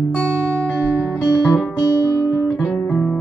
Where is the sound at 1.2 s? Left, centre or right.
Left.